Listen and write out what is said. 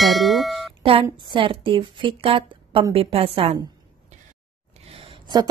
baru dan sertifikat pembebasan.